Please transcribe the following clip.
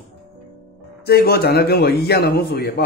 这一锅长得跟我一样的红薯也爆。